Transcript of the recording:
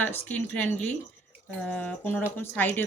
Skin friendly, কোনো রকম side.